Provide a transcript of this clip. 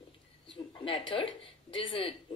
method. This